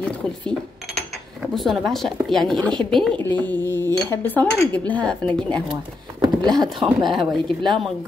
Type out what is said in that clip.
يدخل فيه. بصوا أنا بعشق يعني اللي يحبني، اللي يحب سمر يجيب لها فناجين قهوة، يجيب لها طعم قهوة، يجيب لها.